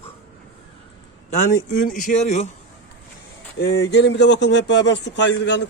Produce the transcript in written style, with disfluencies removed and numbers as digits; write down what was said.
Yani ürün işe yarıyor. Gelin bir de bakalım hep beraber su kaydırganlık.